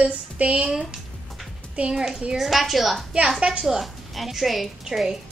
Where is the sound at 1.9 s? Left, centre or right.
Centre.